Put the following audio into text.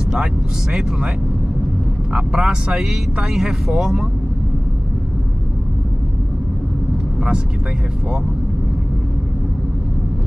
Cidade, do centro, né? A praça aí tá em reforma. A praça aqui tá em reforma.